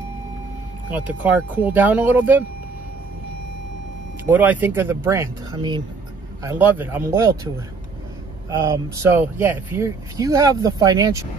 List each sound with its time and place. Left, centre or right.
0.8 s speech: centre
4.3 s speech: centre